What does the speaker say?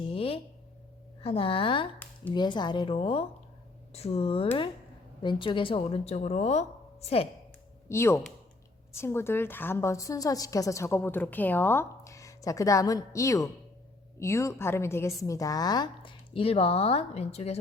하나, 위에서 아래로, 둘, 왼쪽에서 오른쪽으로, 셋, 이오. 친구들 다 한번 순서 지켜서 적어보도록 해요. 자, 그 다음은 이유, 유 발음이 되겠습니다. 1번 왼쪽에서.